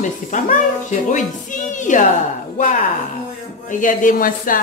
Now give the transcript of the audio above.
Mais c'est pas mal, j'ai réussi. Waouh. Regardez-moi ça.